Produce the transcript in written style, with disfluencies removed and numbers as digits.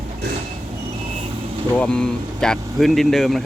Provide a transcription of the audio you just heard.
รวมจากพื้นดินเดิมนะ